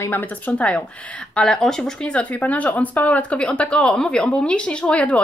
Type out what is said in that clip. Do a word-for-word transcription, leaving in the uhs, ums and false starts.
I mamy to sprzątają. Ale on się w łóżku nie załatwił. Pamiętam, że on spał Radkowi, on tak, o, on mówi, on był mniejszy niż moja dłoń.